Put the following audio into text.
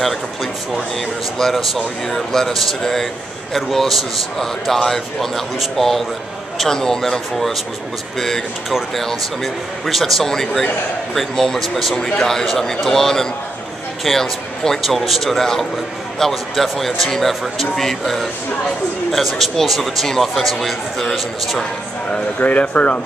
Had a complete floor game and has led us all year, led us today. Ed Willis's dive on that loose ball that turned the momentum for us was big, and Dakota Downs. I mean, we just had so many great, great moments by so many guys. I mean, Delon and Cam's point total stood out, but that was definitely a team effort to beat as explosive a team offensively that there is in this tournament. A great effort on